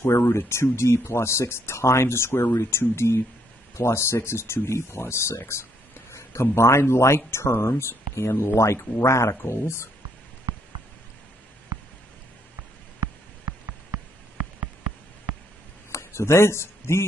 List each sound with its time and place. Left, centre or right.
0.0 s speech: left
15.9 s speech: left